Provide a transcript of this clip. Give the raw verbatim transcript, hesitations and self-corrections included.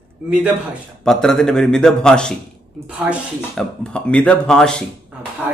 മിതഭാഷ. പത്രത്തിന്റെ പേര് മിതഭാഷി. ഭാഷി. അ, ഭ- മിതഭാഷി. ആ.